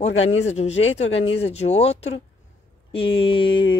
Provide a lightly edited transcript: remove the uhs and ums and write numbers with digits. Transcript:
Organiza de um jeito, organiza de outro. E.